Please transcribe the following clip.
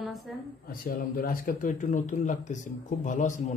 আছেন? আছি আলহামদুলিল্লাহ। আজকে তো একটু নতুন লাগতেছেন, খুব ভালো আছেন মনে।